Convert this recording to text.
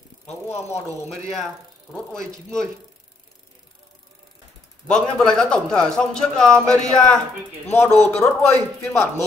Mẫu model Media Crossway 90. Vâng, em vừa đánh giá tổng thể xong chiếc Media Model Crossway phiên bản mới.